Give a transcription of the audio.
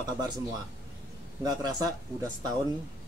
Kabar semua? Nggak kerasa udah setahun.